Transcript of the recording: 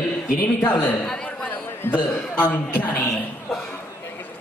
Inimitable, The Uncanny.